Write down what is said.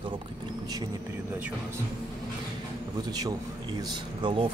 Коробка переключения передач у нас. Вытащил из голов.